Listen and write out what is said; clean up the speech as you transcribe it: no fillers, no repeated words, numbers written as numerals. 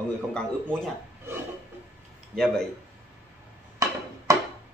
Mọi người không cần ướp muối nha. Gia vị.